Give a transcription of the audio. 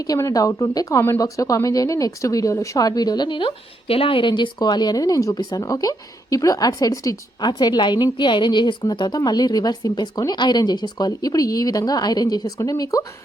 మీకు ఏమైనా డౌట్ ఉంటే కామెంట్ బాక్స్లో కామెంట్ చేయండి. నెక్స్ట్ వీడియోలో, షార్ట్ వీడియోలో నేను ఎలా ఐరన్ చేసుకోవాలి అనేది నేను చూపిస్తాను. ఓకే, ఇప్పుడు అటు సైడ్ స్టిచ్, అటు సైడ్ లైనింగ్కి ఐరన్ చేసేసుకున్న తర్వాత మళ్ళీ రివర్స్ చింపేసుకొని ఐరన్ చేసేసుకోవాలి. ఇప్పుడు ఈ విధంగా ఐరన్ చేసేసుకుంటే మీకు